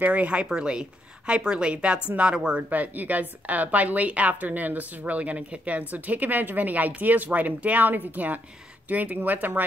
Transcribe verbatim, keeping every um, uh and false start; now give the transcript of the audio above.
Very hyperly. Hyperly, that's not a word, but you guys, uh, by late afternoon, this is really gonna kick in. So take advantage of any ideas, write them down. If you can't do anything with them, write